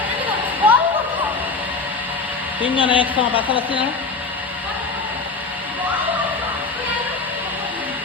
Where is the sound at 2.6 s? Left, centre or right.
Centre.